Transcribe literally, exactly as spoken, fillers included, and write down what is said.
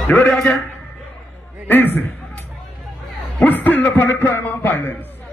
You ready again? Easy. We still up on the crime and violence.